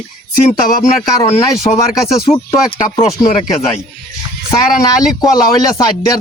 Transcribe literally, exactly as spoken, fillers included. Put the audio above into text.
চিন্তা ভাবনার কারণ নাই। সবার কাছে ছোট্ট একটা প্রশ্ন রেখে যাই, সারা নালি কলা হইলে সাইডের।